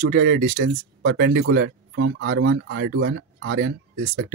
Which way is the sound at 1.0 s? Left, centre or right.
Right.